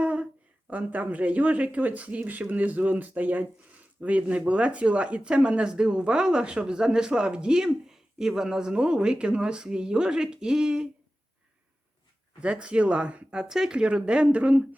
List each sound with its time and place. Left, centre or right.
0.0 s a sound: centre
0.7 s speech: right
12.4 s speech: centre